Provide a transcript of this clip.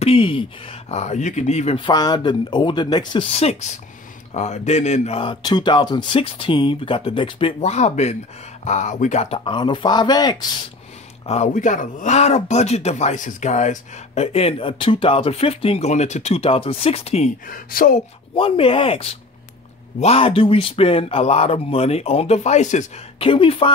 P. You can even find the older Nexus 6. Then in 2016, we got the Nextbit Robin. We got the Honor 5X. We got a lot of budget devices, guys, in 2015 going into 2016. So one may ask, why do we spend a lot of money on devices? Can we find